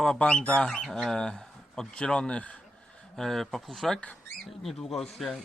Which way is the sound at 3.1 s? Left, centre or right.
Centre.